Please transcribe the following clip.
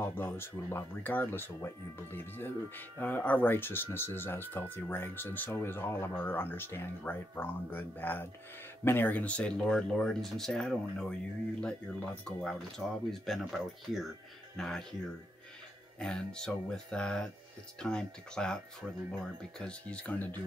Those who love, regardless of what you believe. Our righteousness is as filthy rags, and so is all of our understanding, right, wrong, good, bad. Many are going to say, Lord, Lord. And he's going to say, I don't know you. You let your love go out. It's always been about here, not here. And so with that, it's time to clap for the Lord, because he's going to do